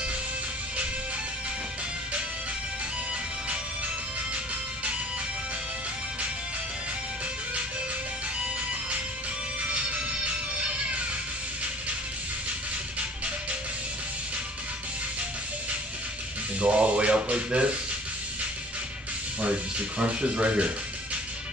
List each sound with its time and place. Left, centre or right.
16.5 s speech: right
19.4 s speech: right